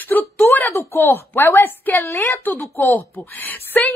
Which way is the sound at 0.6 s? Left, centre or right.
Left.